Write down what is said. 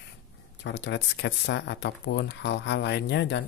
coret-coret sketsa ataupun hal-hal lainnya. Dan